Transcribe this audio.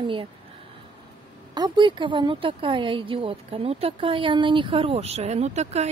А Быкова, ну такая идиотка, ну такая она нехорошая, ну такая.